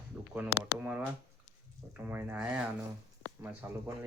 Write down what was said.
દુકાન ઓટો મારવા. ઓટો મારીને આવ્યા અને મસાલો પણ.